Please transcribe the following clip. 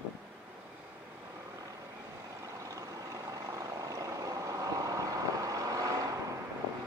(no speech)